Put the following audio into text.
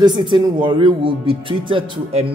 Visiting Warri will be treated to a